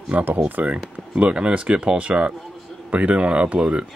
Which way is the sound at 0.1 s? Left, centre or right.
Right.